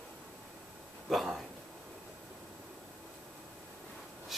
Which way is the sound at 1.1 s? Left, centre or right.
Centre.